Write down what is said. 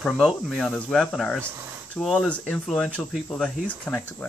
Promoting me on his webinars to all his influential people that he's connected with.